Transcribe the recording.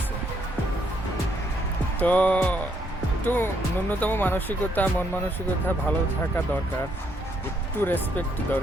তো একটু ন্যূনতম মানসিকতা, মন মানসিকতা ভালো থাকা দরকার, একটু রেসপেক্ট দরকার।